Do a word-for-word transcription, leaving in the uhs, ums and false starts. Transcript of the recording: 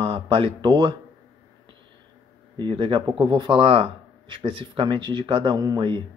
Palythoa. E daqui a pouco eu vou falar especificamente de cada uma aí.